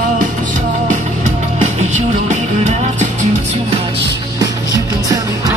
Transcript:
You don't even have to do too much. You can tell me.